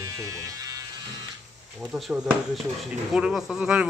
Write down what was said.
そうかな。私は誰でしょうシリーズ。これはさすがに。